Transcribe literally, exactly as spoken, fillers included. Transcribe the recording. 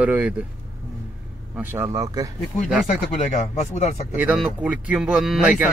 ഓരോ ഇത് മാഷാ അല്ലാ. ഓക്കെ, ये कुछ नहीं सकता खुलेगा, बस उधर सकता। ഇതൊന്ന് കുളിക്കുമ്പോ ഒന്നായിക്കാൻ.